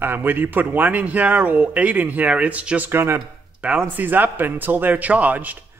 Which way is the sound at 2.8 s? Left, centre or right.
Right.